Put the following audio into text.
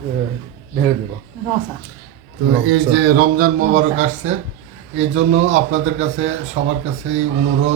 ঢেলে দেবো। তো এই যে রমজান মোবারক আসছে, এই জন্য আপনাদের কাছে সবার কাছেই অনুরোধ।